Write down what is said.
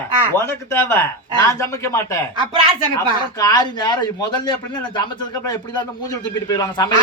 உனக்கு தேவை, நான் சமைக்க மாட்டேன். அப்புறம் யார் சமைப்பா? அப்புறம் காரி நேரம் முதல்ல எப்படின்னா நான் சமைச்சதுக்கு அப்புறம் எப்படிதான் அந்த மூஞ்சில துப்பிட்டு போயிருவாங்க சமையல்.